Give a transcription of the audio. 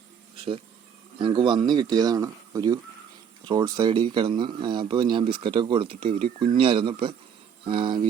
പക്ഷെ ഞങ്ങൾക്ക് വന്ന് കിട്ടിയതാണ് ഒരു റോഡ് സൈഡിൽ കിടന്ന്. അപ്പോൾ ഞാൻ ബിസ്ക്കറ്റൊക്കെ കൊടുത്തിട്ട് ഇവർ കുഞ്ഞായിരുന്നു. അപ്പോൾ.